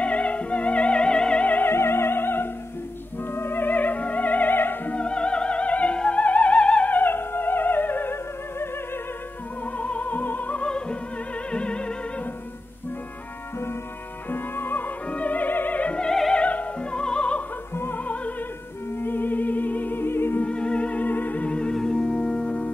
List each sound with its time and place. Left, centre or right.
0.0 s music: left
1.4 s music: left
1.7 s music: left
4.9 s music: left
6.9 s music: left
9.8 s music: left
10.6 s music: left
14.3 s music: left
15.0 s opera: left
16.1 s opera: centre
16.3 s music: left
17.9 s opera: left
18.9 s music: left
20.4 s music: left